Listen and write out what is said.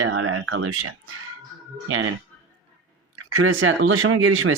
Alakalı bir şey. Yani küresel ulaşımın gelişmesi.